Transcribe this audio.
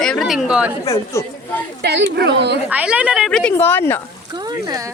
Everything gone. Tell, bro. Eyeliner, everything gone.